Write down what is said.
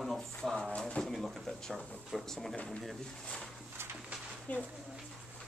105. Let me look at that chart real quick. Someone have one handy? Here.